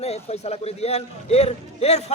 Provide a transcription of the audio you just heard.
ফয়সালা করে দিয়েন। এর এর।